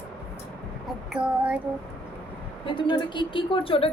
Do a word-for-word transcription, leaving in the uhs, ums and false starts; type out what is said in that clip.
তুমি ওটা কি কি করছো ওটা?